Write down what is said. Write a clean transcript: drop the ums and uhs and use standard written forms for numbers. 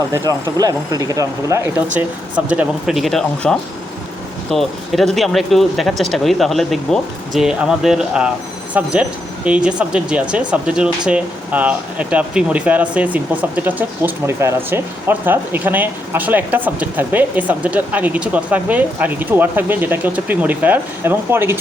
সাবজেক্টের অংশগুলো এবং প্রেডিকেটের অংশগুলো। এটা হচ্ছে সাবজেক্ট এবং প্রেডিকেটের অংশ। তো এটা যদি আমরা একটু দেখার চেষ্টা করি, তাহলে দেখব যে আমাদের সাবজেক্ট, এই যে সাবজেক্ট যে আছে, সাবজেক্টের হচ্ছে একটা প্রি মডিফায়ার আছে, সিম্পল সাবজেক্ট আছে, পোস্ট মডিফায়ার আছে। অর্থাৎ এখানে আসলে একটা সাবজেক্ট থাকবে, এই সাবজেক্টের আগে কিছু কথা থাকবে, আগে কিছু ওয়ার্ড থাকবে, যেটাকে হচ্ছে প্রি মডিফায়ার, এবং পরে কিছু।